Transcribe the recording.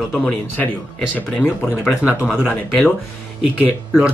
Lo tomo ni en serio ese premio, porque me parece una tomadura de pelo y que los